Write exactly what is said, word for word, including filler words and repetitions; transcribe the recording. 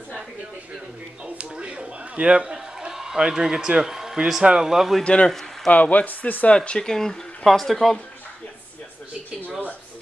Not forget that you even drink. Yep, I drink it too. We just had a lovely dinner. Uh, what's this uh, chicken pasta called? Chicken roll-ups.